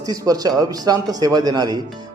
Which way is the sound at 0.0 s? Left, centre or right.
Centre.